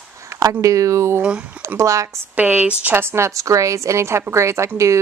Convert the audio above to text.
I can do blacks, beige, chestnuts, grays, any type of grays. I can do